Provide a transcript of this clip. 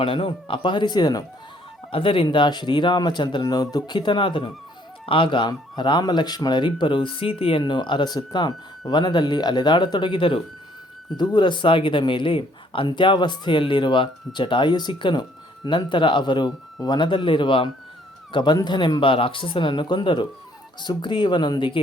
ರಾವಣನು ಅಪಹರಿಸಿದನು. ಅದರಿಂದ ಶ್ರೀರಾಮಚಂದ್ರನು ದುಃಖಿತನಾದನು. ಆಗ ರಾಮಲಕ್ಷ್ಮಣರಿಬ್ಬರು ಸೀತೆಯನ್ನು ಅರಸುತ್ತಾ ವನದಲ್ಲಿ ಅಲೆದಾಡತೊಡಗಿದರು. ದೂರ ಸಾಗಿದ ಮೇಲೆ ಅಂತ್ಯಾವಸ್ಥೆಯಲ್ಲಿರುವ ಜಟಾಯು ಸಿಕ್ಕನು. ನಂತರ ಅವರು ವನದಲ್ಲಿರುವ ಕಬಂಧನೆಂಬ ರಾಕ್ಷಸನನ್ನು ಕೊಂದರು. ಸುಗ್ರೀವನೊಂದಿಗೆ.